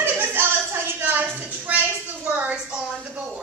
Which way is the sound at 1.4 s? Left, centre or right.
Right.